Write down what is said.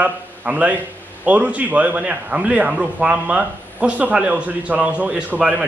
हामीलाई अरुचि भयो भने हामीले हाम्रो फार्ममा कस्तो खाले औषधि चलाउँछौँ यसको बारेमा।